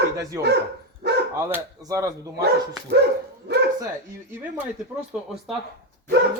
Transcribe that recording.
Йде зйомка. Але зараз буду мати що слухати. Все, і ви маєте просто ось так.